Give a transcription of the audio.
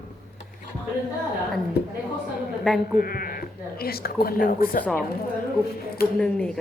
อันแบ่งกลุ่ม กลุ่มหนึ่งกลุ่มสองกลุ่มหนึ่งนี่.